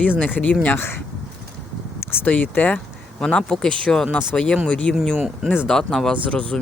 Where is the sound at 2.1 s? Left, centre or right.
Left.